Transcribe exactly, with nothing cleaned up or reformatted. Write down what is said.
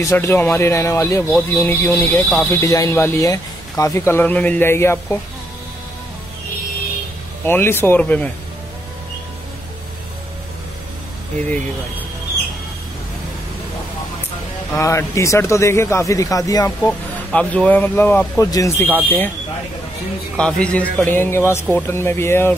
T shirt जो हमारी रहने वाली है बहुत यूनिक यूनिक है, काफ़ी डिजाइन वाली है, काफ़ी कलर में मिल जाएगी आपको ओनली सौ रुपये में। ये देखिए भाई, हाँ टी शर्ट तो देखिए काफ़ी दिखा दी है आपको। अब जो है मतलब आपको जीन्स दिखाते हैं, काफ़ी जीन्स पड़ी है इनके पास, कॉटन में भी है और।